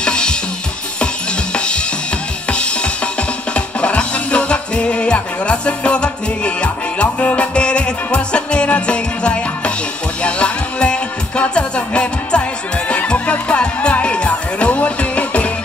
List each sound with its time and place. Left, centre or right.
0.0 s drum: centre
3.5 s music: left